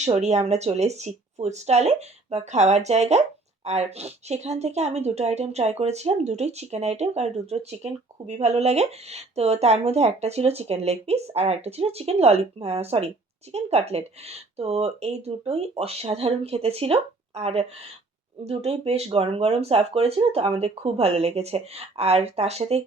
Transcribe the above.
সরিয়ে আমরা চলে এসেছি ফুড স্টলে বা খাওয়ার জায়গায়। আর সেখান থেকে আমি দুটো আইটেম ট্রাই করেছিলাম, দুটোই চিকেন আইটেম, কারণ দুটো চিকেন খুবই ভালো লাগে। তো তার মধ্যে একটা ছিল chicken leg piece আর একটা ছিল chicken cutlet. তো এই দুটোই অসাধারণ খেতে ছিল আর দুটোই বেশ গরম গরম সার্ভ করেছিল, তো আমাদের খুব ভালো লেগেছে। আর তার সাথে।